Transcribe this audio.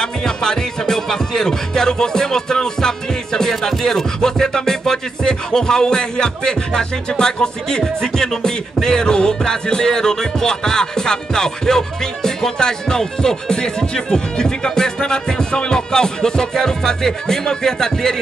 A minha aparência, meu parceiro. Quero você mostrando sapiência verdadeiro. Você também pode ser, honrar o RAP. A gente vai conseguir seguindo mineiro, o brasileiro, não importa a capital. Eu vim de Contagem, não sou desse tipo que fica prestando atenção em local. Eu só quero fazer rima verdadeira.